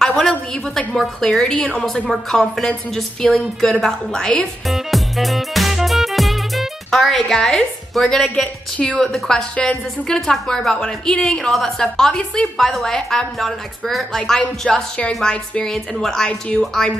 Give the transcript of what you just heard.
I want to leave with like more clarity and almost like more confidence and just feeling good about life. All right, guys, we're gonna get to the questions. This is gonna talk more about what I'm eating and all that stuff. Obviously, by the way, I'm not an expert. Like, I'm just sharing my experience and what I do. I'm